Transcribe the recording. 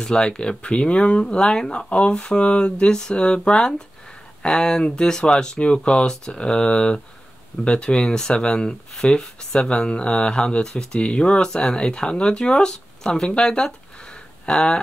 Like a premium line of this brand, and this watch new cost between 750 euros and 800 euros, something like that.